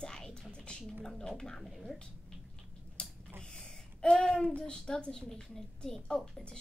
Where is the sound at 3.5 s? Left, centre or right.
Centre.